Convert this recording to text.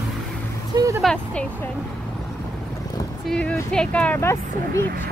To the bus station to take our bus to the beach.